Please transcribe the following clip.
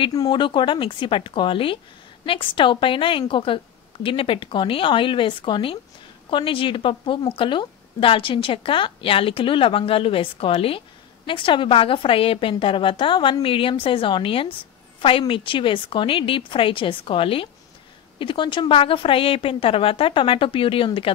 వీటిని మూడు కూడా మిక్సీ పట్టుకోవాలి. నెక్స్ట్ స్టవ్ పైన ఇంకొక గిన్నె పెట్టుకొని ఆయిల్ వేసుకొని కొన్ని జీడిపప్పు ముక్కలు, దాల్చిన చెక్క, యాలకులు, లవంగాలు వేసుకోవాలి. నెక్స్ట్ అవి బాగా ఫ్రై అయిపోయిన తర్వాత 1 medium size onions, 5 మిర్చి వేసుకొని డీప్ ఫ్రై చేసుకోవాలి. ఇది కొంచెం బాగా ఫ్రై అయిపోయిన తర్వాత టొమాటో ప్యూరీ ఉంది కదా.